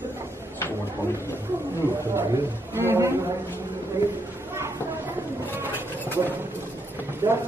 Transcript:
It's 420. Ooh, good. Mm-hmm.